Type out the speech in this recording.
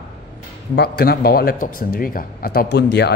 Kena bawa laptop sendiri kah? Ataupun dia